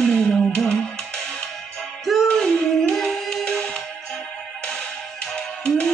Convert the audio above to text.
Mes.